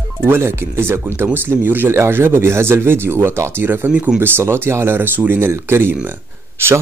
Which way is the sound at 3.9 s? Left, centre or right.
Centre.